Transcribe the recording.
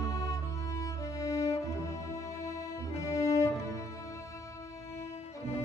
(no speech)